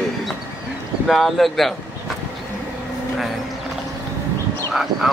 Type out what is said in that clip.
Nah, look though. Man, I